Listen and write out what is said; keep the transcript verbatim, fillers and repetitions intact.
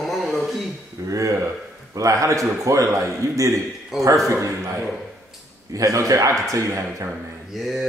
On low key. For real. But like, how did you record it? Like, you did it Oh, perfectly. Like, bro, bro. You had no camera. I could tell you had a cameraman. Yeah.